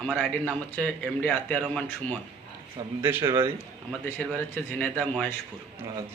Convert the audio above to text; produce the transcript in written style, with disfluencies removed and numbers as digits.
আমার আইডির নাম হচ্ছে এমডি আতিয়ার রহমান সুমন। আপনার দেশের বাড়ি? আমার দেশের বাড়ি হচ্ছে ঝিনাইদহ মহেশপুর।